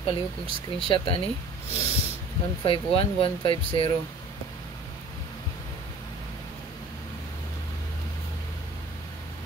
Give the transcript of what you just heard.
Palihog og screenshot ani. 151 150.